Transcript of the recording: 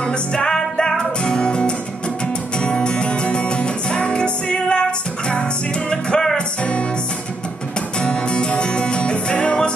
Has died down. And I can see lights, the cracks in the curtains. If there was